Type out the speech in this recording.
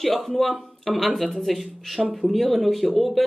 Hier auch nur am Ansatz. Also ich shampooniere nur hier oben.